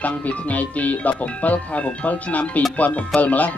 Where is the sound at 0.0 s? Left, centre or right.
Left.